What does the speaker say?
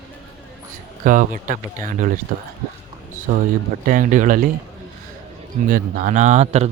ಸಿಕ್ಕಾಪಟ್ಟೆ ಬಟ್ಟೆ ಅಂಗಡಿಗಳಿರ್ತವೆ. ಸೊ ಈ ಬಟ್ಟೆ ಅಂಗಡಿಗಳಲ್ಲಿ ನಿಮಗೆ ನಾನಾ ಥರದ.